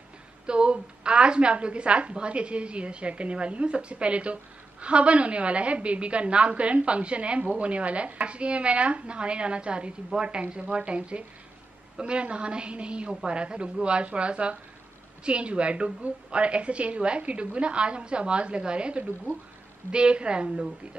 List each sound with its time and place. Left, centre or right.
0.5 s a woman's voice: right